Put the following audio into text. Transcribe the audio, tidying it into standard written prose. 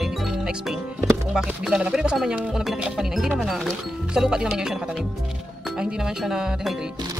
Hindi ko rin ma-explain kung bakit bigla na lang. Pero kasama niyang unang pinakita ko kanina, hindi naman na ano, sa lupa din naman niya siya nakatanim. Ay, hindi naman siya na dehydrate.